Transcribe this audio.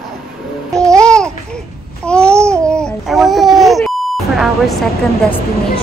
I want to play for our second destination.